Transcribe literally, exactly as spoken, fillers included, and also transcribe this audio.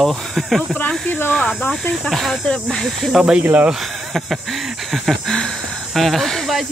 អូប្រាំគីឡូអត់ដល់ទេប្រហែលទៅបីគីឡូ បីគីឡូ។ អូទៅបី។